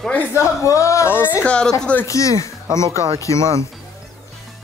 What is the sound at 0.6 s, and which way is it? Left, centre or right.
Speech, left.